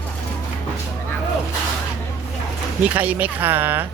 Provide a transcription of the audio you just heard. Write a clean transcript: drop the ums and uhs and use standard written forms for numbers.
มีใครอีกไหมคะ?